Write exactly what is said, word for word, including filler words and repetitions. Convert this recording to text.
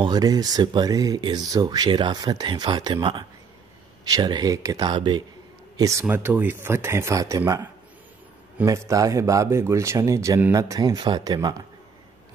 मोहरे सिपरे इज़्ज़ो शराफ़त हैं फ़ातिमा, शरह किताब इस्मत व इफ़्फ़त हैं फ़ातिमा, मिफ्ताह बाब गुलशन जन्नत हैं फ़ातिमा।